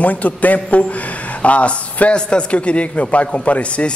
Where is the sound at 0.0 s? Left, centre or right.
Left.